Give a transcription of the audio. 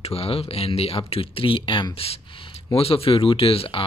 12 and they're up to 3 amps. Most of your routers are